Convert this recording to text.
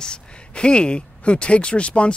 He who takes responsibility.